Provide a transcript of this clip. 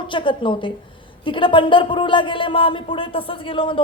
शकत नव्हते. तिकडे पंढरपूरला गेले, मग आम्ही पुढे तसंच गेलो. मग.